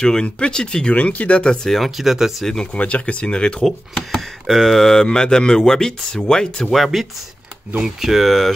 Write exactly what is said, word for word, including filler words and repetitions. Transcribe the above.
Sur une petite figurine qui date assez, hein, qui date assez, donc on va dire que c'est une rétro. Euh, Madame Wabbit, White Wabbit, donc euh,